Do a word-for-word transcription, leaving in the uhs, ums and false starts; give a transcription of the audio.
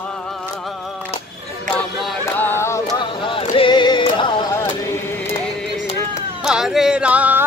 Rama Rama Hare Hare, Hare Rama.